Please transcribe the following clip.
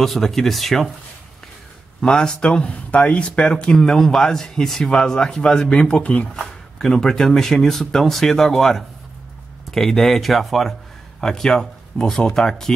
Daqui desse chão. Mas então, tá aí, espero que não vaze. E se vazar, que vaze bem pouquinho, porque eu não pretendo mexer nisso tão cedo agora. Que a ideia é tirar fora. Aqui, ó, vou soltar aqui.